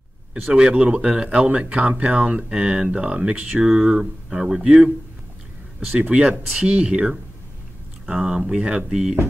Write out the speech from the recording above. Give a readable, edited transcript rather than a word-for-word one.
And so we have a little element, compound, and mixture review. Let's see if we have T here. We have the